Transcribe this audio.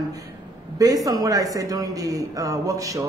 Based on what I said during the workshop.